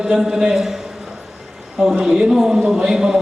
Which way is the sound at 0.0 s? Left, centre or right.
Centre.